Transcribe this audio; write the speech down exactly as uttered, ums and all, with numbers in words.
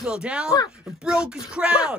Fell down and broke his crown.